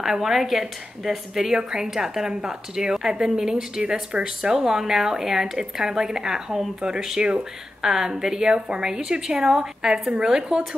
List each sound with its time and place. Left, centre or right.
0.0 s a woman's voice: centre; by 4.3 s right
4.4 s a woman's voice: centre
7.8 s a woman's voice: centre